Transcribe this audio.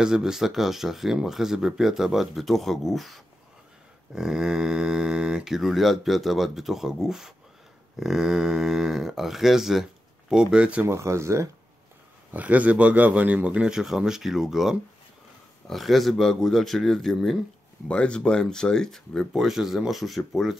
זה בשק האשכים, אחרי זה בפי הטבעת בתוך הגוף, כאילו ליד פי הטבעת בתוך הגוף, אחרי זה פה בעצם החזה, אחרי זה בגב אני מגנט של 5 קילוגרם, אחרי זה באגודל של יד ימין, באצבע האמצעית, ופה יש איזה משהו שפולט.